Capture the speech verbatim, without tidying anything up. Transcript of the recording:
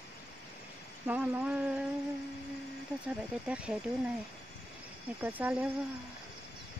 Mong mong tôi sao vậy để khé đu này này có sao liêu.